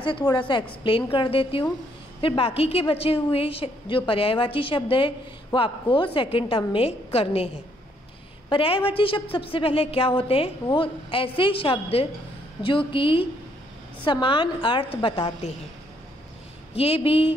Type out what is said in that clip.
से थोड़ा सा एक्सप्लेन कर देती हूँ, फिर बाकी के बचे हुए जो पर्यायवाची शब्द हैं वो आपको सेकंड टर्म में करने हैं। पर्यायवाची शब्द सबसे पहले क्या होते हैं? वो ऐसे शब्द जो कि समान अर्थ बताते हैं। ये भी।